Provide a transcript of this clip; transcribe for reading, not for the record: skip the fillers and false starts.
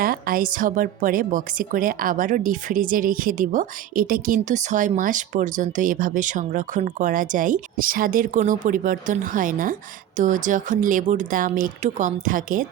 আইস হবার পরে বক্সে করে আবারও ডিপ ফ্রিজে রেখে দিব। এটা কিন্তু 6 মাস পর্যন্ত এভাবে সংরক্ষণ করা যায়, স্বাদের কোনো পরিবর্তন হয় না। তো যখন লেবুর দাম একটু কম থাকে।